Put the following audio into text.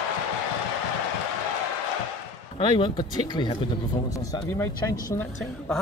I know you weren't particularly happy with the performance on Saturday. Have you made changes on that team? I